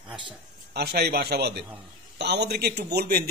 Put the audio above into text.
আশায় বাসা বাঁধে। তো আমাদেরকে একটু বলবেন।